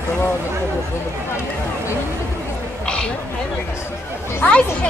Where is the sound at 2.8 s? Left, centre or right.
Centre.